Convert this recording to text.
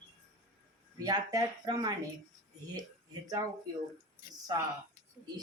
या त्याचप्रमाणे ह्याचा उपयोग.